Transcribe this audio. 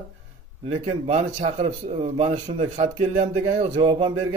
Lekin mani chaqirib, mana shunday xat keldi ham degan yo'q, javob ham bergan.